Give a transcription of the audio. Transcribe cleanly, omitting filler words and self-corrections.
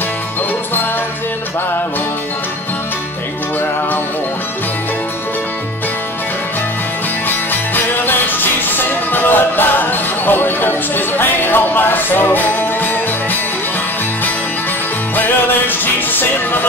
Those lines in the Bible take me where I want to go. Well, there's Jesus in my bloodline. The Holy Ghost is a hand on my soul. Well, there's Jesus in my